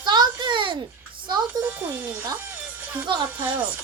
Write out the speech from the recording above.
썩은 코인인가? 그거 같아요.